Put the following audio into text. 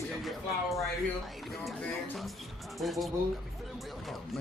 Your flour right here. You know what I'm saying? Boom, boom, boom. Oh, man.